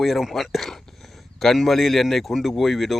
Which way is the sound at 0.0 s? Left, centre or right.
Centre.